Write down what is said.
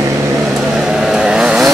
(no speech)